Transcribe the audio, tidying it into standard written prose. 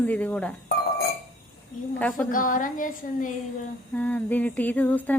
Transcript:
ఇది కూడా. కాకపోతే గౌరవం చేస్తుంది ఇది కూడా. దీని టీత్ చూస్తే.